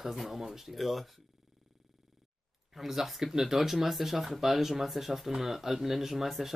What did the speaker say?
Das sind auch mal wichtig. Ja. Haben gesagt, es gibt eine deutsche Meisterschaft, eine bayerische Meisterschaft und eine alpenländische Meisterschaft.